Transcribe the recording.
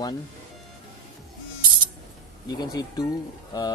One, you can see two.